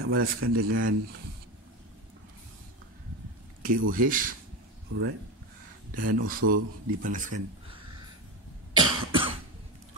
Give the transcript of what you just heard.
Balaskan dengan KOH, alright, dan also dipanaskan.